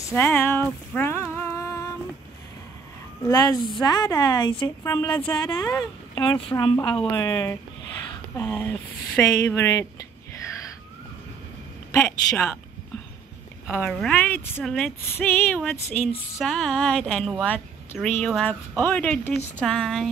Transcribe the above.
Sell from Lazada. Is it from Lazada or from our favorite pet shop? Alright, so let's see what's inside and what Rio have ordered this time.